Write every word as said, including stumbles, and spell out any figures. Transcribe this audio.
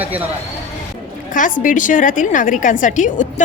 येणार आहे. खास बीड शहरातील नागरिकांसाठी उत्तम.